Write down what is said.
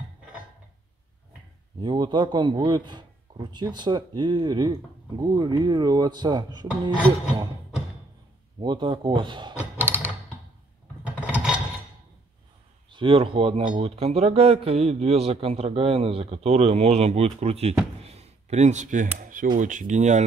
И вот так он будет крутиться и регулироваться. Что не идет? Вот так вот. Сверху одна будет контрагайка и две законтрагайны, за которые можно будет крутить. В принципе, все очень гениально.